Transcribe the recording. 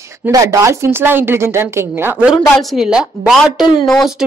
என்னடா டால்பின்ஸ்லாம் இன்டெலிஜென்ட்டான்னு கேட்கலாம். வெறும் டால்பின் இல்ல, பாட்டில் நோஸ்டு.